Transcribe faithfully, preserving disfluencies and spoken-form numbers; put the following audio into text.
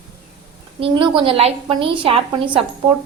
நீங்களும் கொஞ்சம் லைக் பண்ணி, ஷேர் பண்ணி, சப்போர்ட்.